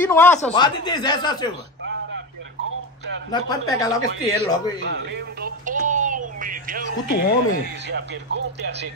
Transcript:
Continuar, seu Silva. Pode dizer, seu Silva. Nós pode pegar logo esse dinheiro logo e... Escuta o homem.